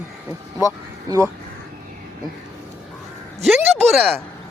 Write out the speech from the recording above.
வா, இங்க வா. எங்க போற?